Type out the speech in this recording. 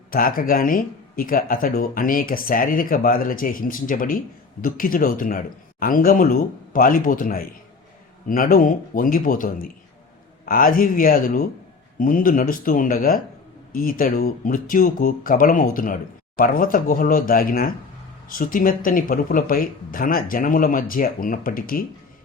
తాకగానే ఇక అతడు అనేక శారీరక బాధలచే హింసించబడి దుఃఖితుడవుతున్నాడు. అంగములు పాలిపోతున్నాయి, నడుము వంగిపోతోంది. ఆధివ్యాధులు ముందు నడుస్తూ ఉండగా ఈతడు మృత్యువుకు కబలం అవుతున్నాడు. పర్వత గుహలో దాగిన సుతిమెత్తని పరుపులపై ధన జనముల మధ్య ఉన్నప్పటికీ.